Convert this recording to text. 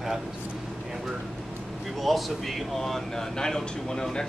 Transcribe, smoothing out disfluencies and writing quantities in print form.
Patent. And we will also be on 90210 next.